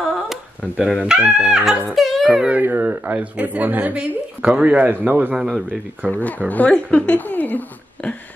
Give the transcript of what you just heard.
Dun, dun, dun, dun, dun. I'm scared. Cover your eyes with one hand. Is it another baby? Cover your eyes. No, it's not another baby. Cover it, cover it, cover it. What do you mean?